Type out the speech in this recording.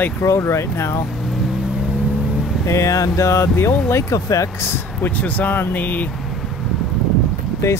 Lake Road right now. And the old Lake Effects, which is on the